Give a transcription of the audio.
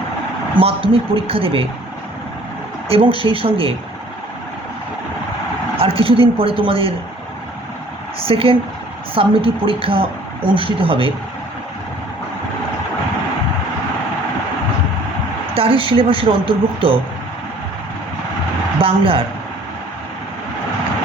মাধ্যমিক পরীক্ষা দেবে এবং সেই সঙ্গে আর কিছুদিন পরে তোমাদের সেকেন্ড সাবমিটিভ পরীক্ষা অনুষ্ঠিত হবে, তারই সিলেবাসের অন্তর্ভুক্ত বাংলার।